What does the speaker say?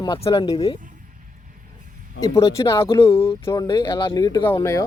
మచ్చలండి ఇవి. ఇప్పుడు వచ్చిన ఆకులు చూడండి ఎలా నీట్గా ఉన్నాయో.